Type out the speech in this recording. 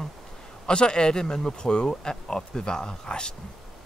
Og så er det, man må prøve at opbevare resten.